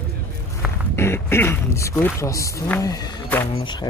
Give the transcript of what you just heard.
Дискои простой, дамонаш.